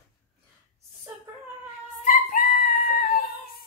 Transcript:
Surprise! Surprise!